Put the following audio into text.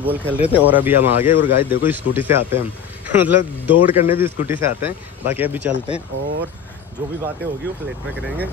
Ball खेल रहे थे और अभी हम आ गए। और गाइस देखो स्कूटी से आते हैं हम, मतलब दौड़ करने भी स्कूटी से आते हैं। बाकी अभी चलते हैं और जो भी बातें होगी वो फ्लैट पे करेंगे।